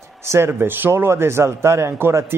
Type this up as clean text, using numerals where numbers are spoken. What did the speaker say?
Serve solo ad esaltare ancora